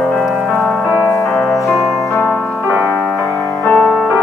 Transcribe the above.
(no speech)